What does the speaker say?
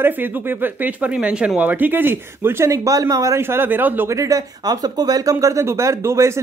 Facebook page पर भी mention हुआ हुआ है, ठीक है जी। गुलशन इकबाल में हमारा इंशाल्लाह ware house located है। आप सबको welcome करते हैं दोपहर 2 बजे से।